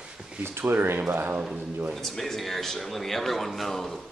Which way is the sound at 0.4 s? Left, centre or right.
Right.